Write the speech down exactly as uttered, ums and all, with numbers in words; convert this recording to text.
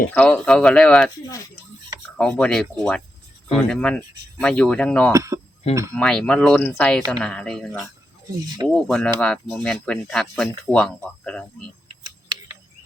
เขาเขาก็เลยว่า เขาบ่ได้กวดเขาเลยมันมาอยู่ทางนอก อืม ไม้มาหล่นใส่ต่อหน้าเลยเพิ่นว่า โอ้เพิ่นเลยว่าบ่แม่นเพิ่นทักเพิ่นท้วงบ่ก็เลยนี่